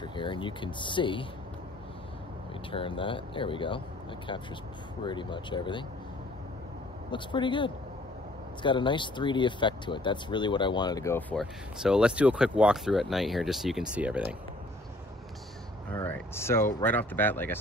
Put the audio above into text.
Here, and you can see, let me turn that, there we go. That captures pretty much everything. Looks pretty good. It's got a nice 3D effect to it. That's really what I wanted to go for. So let's do a quick walkthrough at night here just so you can see everything. All right, so right off the bat, like I